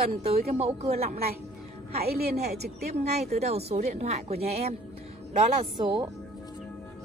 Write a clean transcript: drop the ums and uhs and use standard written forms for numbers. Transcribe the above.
Cần tới cái mẫu cưa lọng này, hãy liên hệ trực tiếp ngay tới đầu số điện thoại của nhà em. Đó là số.